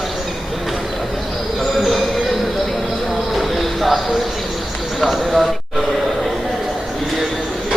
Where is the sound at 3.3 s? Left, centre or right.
Centre.